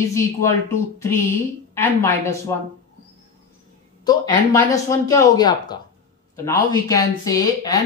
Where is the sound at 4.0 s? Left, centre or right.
Centre.